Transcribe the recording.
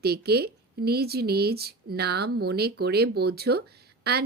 প্রত্যেকে নিজ নিজ নাম মনে করে বোঝো।